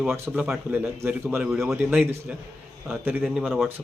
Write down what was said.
व्हॉट्सअपला पाठवलेल्या आहेत. जरी तुम्हाला व्हिडिओमध्ये नाही दिसल्या तरी त्यांनी मला व्हॉट्सअप.